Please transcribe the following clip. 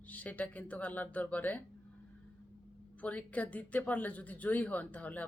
সেটা কিন্তু আল্লাহর দরবারে পরীক্ষা দিতে পারলে যদি জয়ী হন তাহলে।